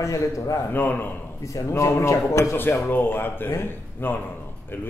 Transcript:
Electoral. No, no, no. Y se anuncian muchas No, porque cosas. Esto se habló antes. ¿Eh? No, no, no. El